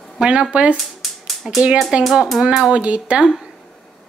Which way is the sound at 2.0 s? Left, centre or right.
Centre.